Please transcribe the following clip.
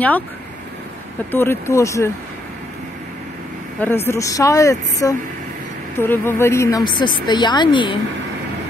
Который тоже разрушается, который в аварийном состоянии.